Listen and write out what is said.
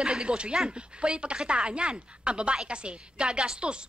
Magandang negosyo yan. Pwede pagkakitaan yan. Ang babae kasi, gagastos.